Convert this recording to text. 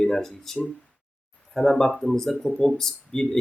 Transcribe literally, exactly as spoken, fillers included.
Enerji için. Hemen baktığımızda Kopol bir.